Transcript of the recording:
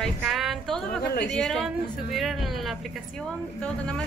Todo lo que pidieron, subieron en la aplicación, todo, nada más.